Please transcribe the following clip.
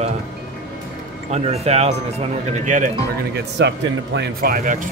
Under 1,000 is when we're going to get it, and we're going to get sucked into playing 5 extra.